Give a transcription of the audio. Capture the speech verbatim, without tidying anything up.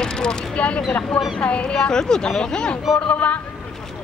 Suboficiales de la Fuerza Aérea Argentina en Córdoba.